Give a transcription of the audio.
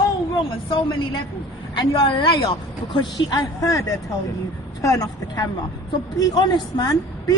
Wrong on so many levels. And you're a liar because I heard her tell you, turn off the camera. So be honest, man. Be